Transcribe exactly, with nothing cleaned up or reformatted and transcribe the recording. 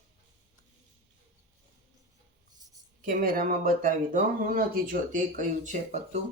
કેમેરામાં બતાવી દો, હું નથી જોતી કયું છે પત્તું.